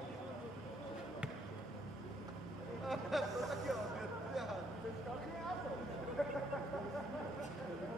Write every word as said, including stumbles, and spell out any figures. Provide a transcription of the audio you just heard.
Aqui, ó, tudo errado.